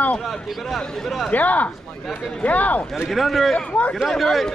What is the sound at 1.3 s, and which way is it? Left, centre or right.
Speech, left.